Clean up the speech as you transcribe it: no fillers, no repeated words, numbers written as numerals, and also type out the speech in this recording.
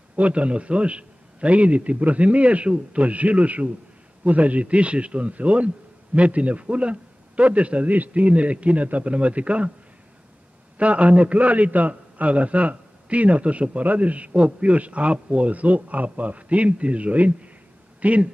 Όταν ο Θεός θα είδει την προθυμία σου, τον ζήλο σου που θα ζητήσεις τον Θεόν με την ευχούλα, τότε θα δεις τι είναι εκείνα τα πνευματικά, τα ανεκλάλητα αγαθά, τι είναι αυτός ο παράδεισος, ο οποίος από εδώ, από αυτήν τη ζωή, την